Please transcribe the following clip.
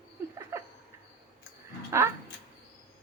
Ha?